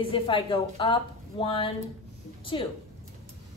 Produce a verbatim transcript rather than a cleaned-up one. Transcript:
Is if I go up one, two.